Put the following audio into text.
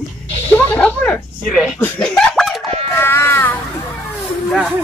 Cuma kenapa ya? Sire. Dah.